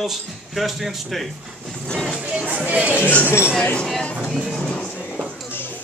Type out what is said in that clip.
Chest and state.